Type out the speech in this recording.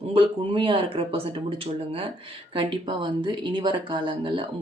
உங்களுக்கு உண்மையாக இருக்கிற பர்சன்ட்ட மட்டும் சொல்லுங்கள். கண்டிப்பாக வந்து இனி வர காலங்களில்.